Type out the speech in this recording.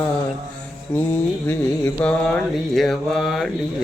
நீவே வாழிய வாழிய.